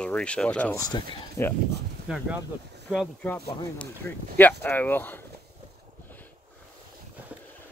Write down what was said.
Reset that one. Stick. Yeah. Now grab the trap behind on the tree. Yeah, I will.